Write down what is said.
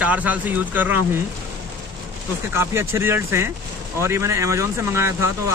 4 साल से यूज़ कर रहा हूँ, तो उसके काफ़ी अच्छे रिजल्ट्स हैं। और ये मैंने अमेज़न से मंगाया था, तो।